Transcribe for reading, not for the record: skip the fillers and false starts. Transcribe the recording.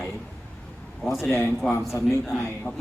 ขอแสดงความสำนึกในพระ